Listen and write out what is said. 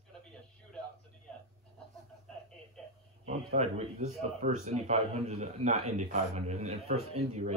Fun fact, this is the first Indy 500, not Indy 500, and first Indy race.